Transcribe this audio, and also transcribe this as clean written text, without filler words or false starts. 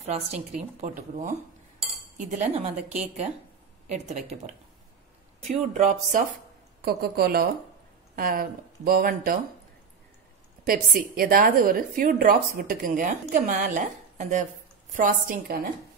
Frosting cream போட்டுக்கிடுவோம். இதில் நம்ம அந்த கேக்கை எடுத்து வைக்க போகிறோம். Few drops of Coca Cola, Bovrvita, Pepsi ஏதாவது ஒரு ஃபியூ ட்ராப்ஸ் விட்டுக்குங்க. இதுக்கு மேலே அந்த ஃப்ராஸ்டிங்க்கான.